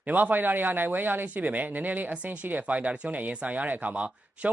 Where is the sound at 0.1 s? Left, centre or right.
Right.